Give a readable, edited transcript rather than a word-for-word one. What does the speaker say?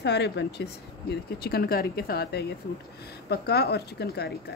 सारे बंचेस। ये देखिए चिकनकारी के साथ है ये सूट, पक्का और चिकनकारी का।